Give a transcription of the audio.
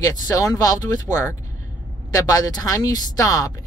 Get so involved with work that by the time you stop,